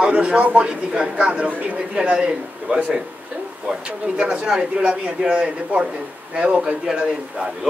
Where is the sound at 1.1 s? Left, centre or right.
Right.